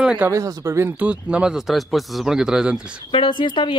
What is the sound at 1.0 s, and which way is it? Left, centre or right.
Speech, centre.